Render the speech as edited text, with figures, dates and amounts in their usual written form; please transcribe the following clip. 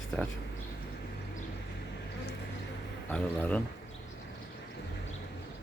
Arıların.